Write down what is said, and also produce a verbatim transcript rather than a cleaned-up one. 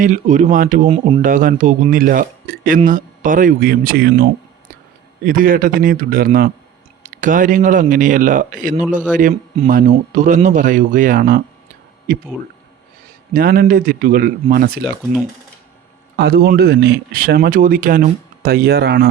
ഒരു മാറ്റവും ഉണ്ടാകാൻ പോകുന്നില്ല എന്ന് പറയുകയും ചെയ്യുന്നു. ഇത് കേട്ടതിനെ തുടർന്ന് കാര്യങ്ങൾ അങ്ങനെയല്ല എന്നുള്ള കാര്യം മനു തുറന്നു പറയുകയാണ്. ഇപ്പോൾ ഞാൻ എന്റെ തെറ്റുകൾ മനസ്സിലാക്കുന്നു, അതുകൊണ്ട് തന്നെ ക്ഷമ ചോദിക്കാനും തയ്യാറാണ്.